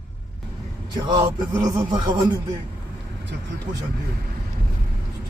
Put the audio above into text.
제가 베드로전사 가봤는데 제가 갈 곳이 안 돼요.